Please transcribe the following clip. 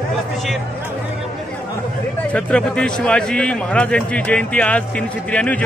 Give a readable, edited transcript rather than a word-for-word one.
छत्रपती शिवाजी महाराज यांची जयंती आज 393.